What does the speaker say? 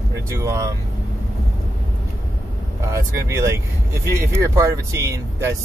We're gonna do it's gonna be like if you're a part of a team that's